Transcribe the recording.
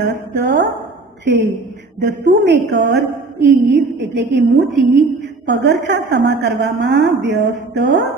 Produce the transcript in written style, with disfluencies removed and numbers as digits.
વ્યસ્ત છે. The shoemaker is, એટલે કે મોચી, પગરખા સમા કરવામાં વ્યસ્ત.